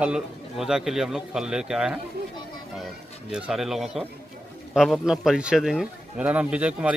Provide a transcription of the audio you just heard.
फल रोजा के लिए हम लोग फल लेके आए हैं और ये सारे लोगों को। आप अपना परिचय देंगे? मेरा नाम विजय कुमार।